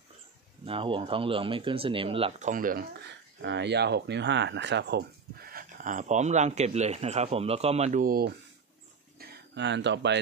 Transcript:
นะห่วงทองเหลืองไม่ขึ้นสนิมหลักทองเหลือง ยาว6 นิ้ว 5นะครับผม พร้อมรางเก็บเลยนะครับผมแล้วก็มาดู งานต่อไป